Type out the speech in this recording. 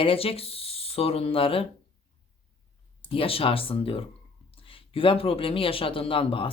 Gelecek sorunları yaşarsın diyor. Güven problemi yaşadığından bahsediyor.